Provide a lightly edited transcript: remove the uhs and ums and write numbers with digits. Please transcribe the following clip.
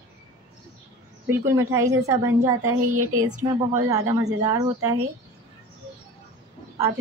बिल्कुल मिठाई जैसा बन जाता है ये, टेस्ट में बहुत ज़्यादा मज़ेदार होता है। आप।